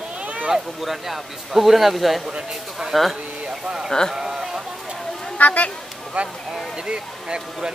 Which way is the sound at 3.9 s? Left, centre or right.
Centre.